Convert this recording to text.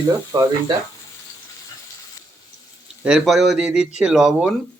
সয়াবিনটা। এরপরে ও দিয়ে দিচ্ছে লবণ।